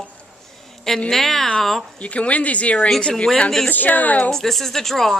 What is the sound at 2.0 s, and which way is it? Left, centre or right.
Speech, left.